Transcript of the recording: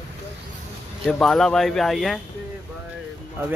ये बाला भाई भी आ गया है। अभी।